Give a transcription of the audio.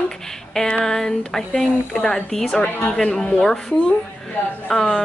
And I think that these are even more full.